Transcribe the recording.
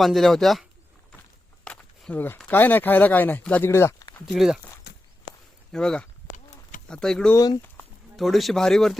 बांधलेल्या होत्या. हे बघा, काय नाही खायला, काय नाही. जा तिकडे, जा तिकडे जा. हे बघा, आता इकडून थोडीशी भारीवरती.